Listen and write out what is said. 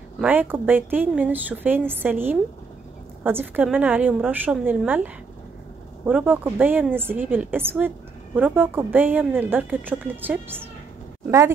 معايا كوبايتين من الشوفان السليم، هضيف كمان عليهم رشة من الملح، وربع كوباية من الزبيب الأسود، وربع كوباية من ال dark chocolate chips. بعد.